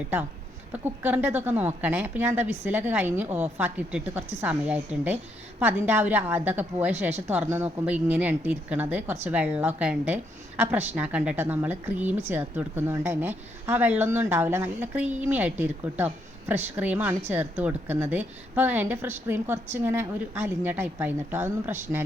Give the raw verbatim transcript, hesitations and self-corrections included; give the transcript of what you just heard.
കേട്ടോ. അപ്പോൾ കുക്കറിന്റെ ഇതൊക്കെ നോക്കണേ. അപ്പോൾ ഞാൻ എന്താ വിസിലൊക്കെ കഴിഞ്ഞ് ഓഫാക്കി ഇട്ടിട്ട് കുറച്ച് സമയമായിട്ടുണ്ട്. അപ്പോൾ അതിന്റെ ആ ഒരു അതൊക്കെ പോയ ശേഷം തുറന്ന് നോക്കുമ്പോൾ ഇങ്ങനെയാണ് ഇരിക്കണത്. കുറച്ച് വെള്ളമൊക്കെ ഉണ്ട്. ആ പ്രശ്നമാക്കണ്ട കേട്ടോ. നമ്മൾ ക്രീം ചേർത്ത് കൊടുക്കുന്നതുകൊണ്ട് തന്നെ ആ വെള്ളമൊന്നും ഉണ്ടാവില്ല, നല്ല ക്രീമി ആയിട്ടിരിക്കും കേട്ടോ. ഫ്രഷ് ക്രീമാണ് ചേർത്ത് കൊടുക്കുന്നത്. അപ്പോൾ എന്റെ ഫ്രഷ് ക്രീം കുറച്ചിങ്ങനെ ഒരു അലിഞ്ഞ ടൈപ്പായിരുന്നു കേട്ടോ. അതൊന്നും പ്രശ്നമല്ല.